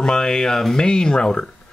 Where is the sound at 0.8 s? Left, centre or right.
Centre.